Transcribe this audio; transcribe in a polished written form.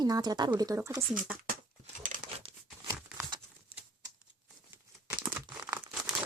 제가 따로 올리도록 하겠습니다.